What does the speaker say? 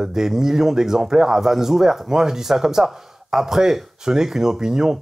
des millions d'exemplaires à vannes ouvertes. Moi, je dis ça comme ça. Après, ce n'est qu'une opinion.